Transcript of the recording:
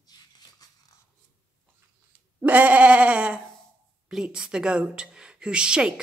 Baa, bleats the goat, who shakes